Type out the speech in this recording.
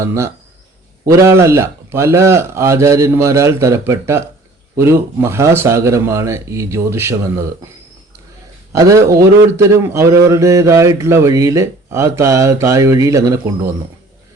തന്ന ഒരാളല്ല, പല ആചാര്യന്മാരാൽ തരപ്പെട്ട ഒരു മഹാസാഗരമാണ് ഈ ജ്യോതിഷമെന്നത്. അത് ഓരോരുത്തരും അവരവരുടേതായിട്ടുള്ള വഴിയിൽ ആ തായ് വഴിയിൽ അങ്ങനെ കൊണ്ടുവന്നു.